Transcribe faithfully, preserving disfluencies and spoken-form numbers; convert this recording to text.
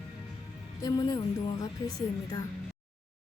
때문에 운동화가 필수입니다.